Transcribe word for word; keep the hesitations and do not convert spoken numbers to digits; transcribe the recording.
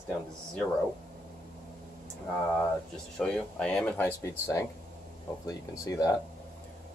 Down to zero. Uh, just to show you, I am in high-speed sync. Hopefully you can see that.